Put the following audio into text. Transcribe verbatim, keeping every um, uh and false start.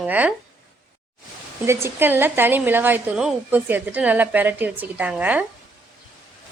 இந்த சிக்கனில் தனி மிளகாய் தூளும் உப்பும் சேர்த்துட்டு நல்லா பெரட்டி வச்சுக்கிட்டாங்க.